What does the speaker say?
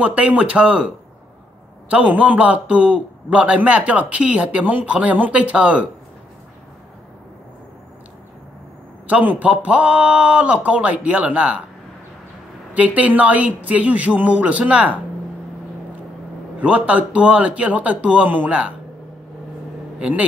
Muaj teb muaj chaw, txhob mus muab Nplog tus Nplog daim map coj los khij hais tias Hmoob qhov no yog Hmoob teb chaws. Txhob mus phov phov lauj kaub laij diav lawm na. Ces tej no yeej txiav zuj zus mus lawm xwb na. Hluav taws tuag los cia hluav taws tuag mus na. Es nej